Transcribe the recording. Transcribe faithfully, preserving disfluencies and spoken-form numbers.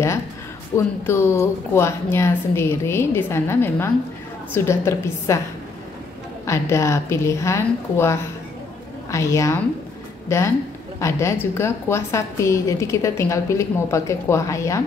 Ya, untuk kuahnya sendiri di sana memang sudah terpisah. Ada pilihan kuah ayam dan ada juga kuah sapi. Jadi kita tinggal pilih mau pakai kuah ayam.